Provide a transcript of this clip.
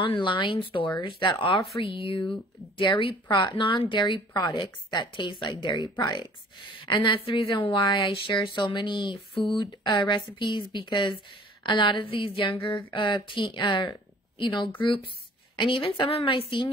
Online stores that offer you non-dairy products that taste like dairy products. And that's the reason why I share so many food recipes, because a lot of these younger groups, and even some of my